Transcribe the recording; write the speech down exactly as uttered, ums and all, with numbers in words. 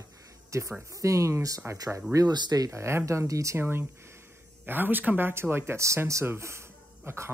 different things. I've tried real estate. I have done detailing. I always come back to like that sense of accomplishment.